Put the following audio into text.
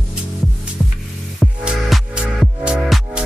(no speech)